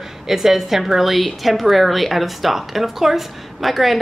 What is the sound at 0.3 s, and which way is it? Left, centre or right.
A woman's voice, centre.